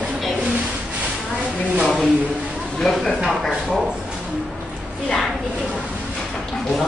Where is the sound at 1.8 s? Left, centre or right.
Left.